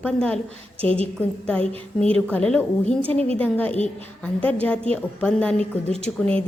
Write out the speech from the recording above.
ఒప్పందాలు చేజిక్కుతాయి. మీరు కలలో ఊహించని విధంగా ఈ అంతర్జాతీయ ఒప్పందాన్ని కుదుర్చుకునే.